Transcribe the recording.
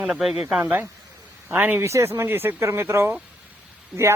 चांगल्यापैकी कांदा आहे. आणि विशेष म्हणजे शेतकरी मित्र, जे.